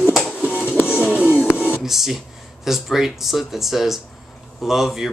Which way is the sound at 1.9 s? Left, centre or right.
Centre.